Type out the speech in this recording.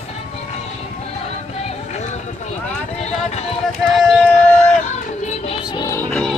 So.